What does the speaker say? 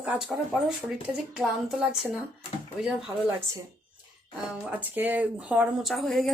কাজ করার পরেও শরীরটা যে ক্লান্ত লাগছে না, ওই জন্য ভালো লাগছে। আজকে ঘর মোছা হয়ে গেছে।